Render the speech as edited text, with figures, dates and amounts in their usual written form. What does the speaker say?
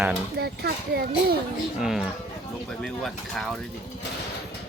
แดดคักแดดนี่ ลงไปไม่อ้วนขาวเลยดิ